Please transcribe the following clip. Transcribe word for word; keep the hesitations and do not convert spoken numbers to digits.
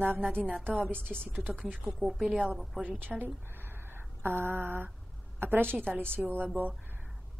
Návnady na to, aby ste si túto knižku kúpili alebo požičali a, a prečítali si ju, lebo